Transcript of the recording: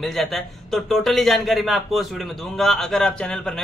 मिल जाता है। तो टोटली जानकारी मैं आपको इस वीडियो में दूंगा। अगर आप चैनल पर नए